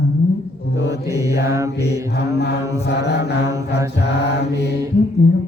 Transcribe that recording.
Dutiyampi dhammaṃ saraṇaṃ gacchāmi.